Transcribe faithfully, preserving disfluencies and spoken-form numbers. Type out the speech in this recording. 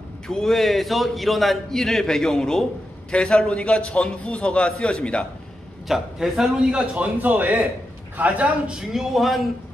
교회에서 일어난 일을 배경으로 데살로니가 전후서가 쓰여집니다. 자, 데살로니가 전서의 가장 중요한